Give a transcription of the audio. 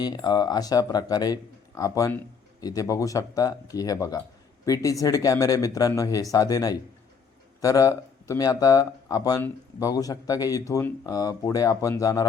अशा प्रकारे आपण इथे बघू शकता की हे बघा, PTZ कॅमेरे मित्रांनो, हे साधे नाही. तर तुम्ही आता आपण बघू शकता की इथून पुढे आपण जाणार.